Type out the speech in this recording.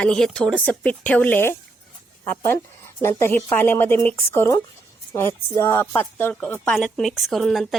आणि हे थोडंसं पीठ ठेवले आपण, नंतर हे पाण्यामध्ये मिक्स करून, पातळ पाण्यात मिक्स करून नंतर.